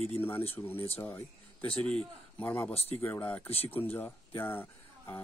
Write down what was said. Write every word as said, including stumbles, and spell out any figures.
दिनमा नै सुरु हुनेछ है। त्यसरी मर्मा बस्तीको एउटा कृषि कुञ्ज त्यहाँ।